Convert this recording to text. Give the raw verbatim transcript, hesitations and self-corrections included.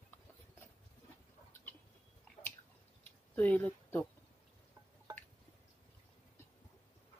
Tui lutuk.